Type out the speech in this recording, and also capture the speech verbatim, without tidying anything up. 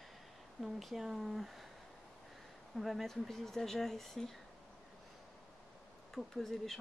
Donc il y a un... On va mettre une petite étagère ici pour poser les